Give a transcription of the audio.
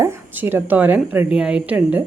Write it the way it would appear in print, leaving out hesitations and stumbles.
ചീരത്തോരൻ ready ആയിട്ടുണ്ട്.